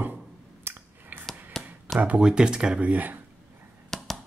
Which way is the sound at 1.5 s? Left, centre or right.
Centre.